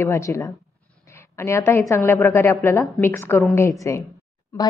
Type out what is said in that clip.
भाजीला. आणि आता हे चांगल्या प्रकारे आपल्याला मिक्स करून घ्यायचं आहे.